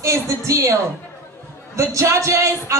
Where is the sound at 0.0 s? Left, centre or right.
Right.